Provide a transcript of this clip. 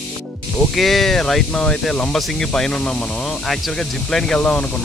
Okay, right now అయితే లంబసింగి పైన ఉన్నాం మనం. యాక్చువల్గా జిప్ లైన్కి వెళ్దాం అనుకున్నాం.